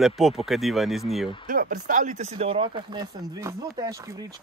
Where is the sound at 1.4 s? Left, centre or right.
Right.